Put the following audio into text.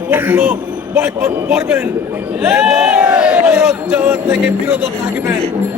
পণ্য বয়কট করবেন এবং ভারত যাওয়া থেকে বিরত থাকবেন।